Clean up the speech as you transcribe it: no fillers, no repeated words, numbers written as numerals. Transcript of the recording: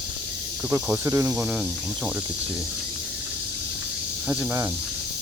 그걸 거스르는 거는 엄청 어렵겠지. 하지만.